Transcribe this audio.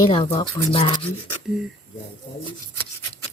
เราบอกบางๆ